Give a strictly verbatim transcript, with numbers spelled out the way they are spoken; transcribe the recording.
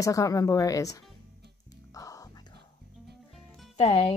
I can't remember where it is. Oh my god. They